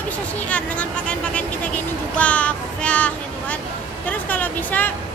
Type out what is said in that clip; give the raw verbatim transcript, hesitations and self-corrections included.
Bisa syiar dengan pakaian-pakaian kita gini, jubah, kopiah gitu kan. Terus kalau bisa.